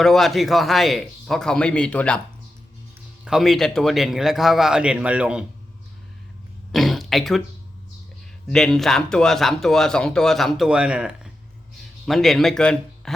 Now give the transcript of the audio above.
ราะว่าที่เขาให้ เพราะเขาไม่มีตัวดับ เขามีแต่ตัวเด่นแล้วเขาก็เอาเด่นมาลง ไอชุด เด่นสามตัวสามตัวสองตัวสามตัวน่ะ มันเด่นไม่เกิน